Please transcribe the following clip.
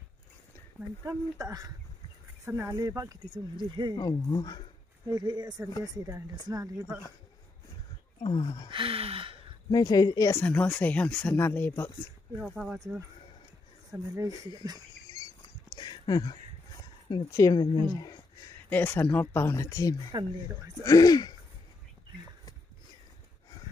Man tam ta. Sana leibak kiti chu di he. Oh. Meitei e san te sei dan le sana leibak. Oh. Meitei e san ho sei ham sana leibak. Yo pa wa chu sana lei si. Na thim e Meitei. E san ho pao na thim e. Kan le do.